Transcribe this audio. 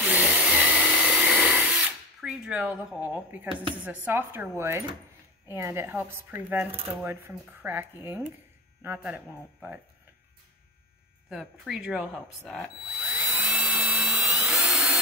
Pre-drill the hole because this is a softer wood and it helps prevent the wood from cracking. Not that it won't, but the pre-drill helps that.